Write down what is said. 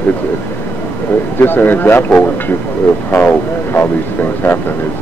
It's just an example of how these things happen.